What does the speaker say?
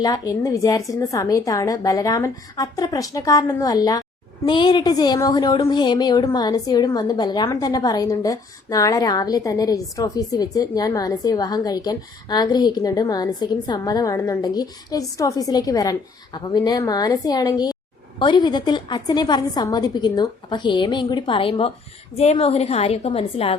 എന്ന് വിചാരിച്ചിരുന്ന സമയത്താണ് ബലരാമൻ അത്ര പ്രശ്നക്കാരനൊന്നും അല്ല. നേരിട്ട് ജയമോഹനോടും ഹേമയോടും മാനസയോടും വന്ന് ബലരാമൻ തന്നെ പറയുന്നുണ്ട്, നാളെ രാവിലെ തന്നെ രജിസ്റ്റർ ഓഫീസിൽ വെച്ച് ഞാൻ മാനസ വിവാഹം കഴിക്കാൻ ആഗ്രഹിക്കുന്നുണ്ട്, മാനസയ്ക്കും സമ്മതമാണെന്നുണ്ടെങ്കിൽ രജിസ്റ്റർ ഓഫീസിലേക്ക് വരാൻ. അപ്പൊ പിന്നെ മാനസയാണെങ്കിൽ ഒരു വിധത്തിൽ അച്ഛനെ പറഞ്ഞ് സമ്മതിപ്പിക്കുന്നു. അപ്പൊ ഹേമയും കൂടി പറയുമ്പോൾ ജയമോഹന് കാര്യമൊക്കെ മനസ്സിലാകും.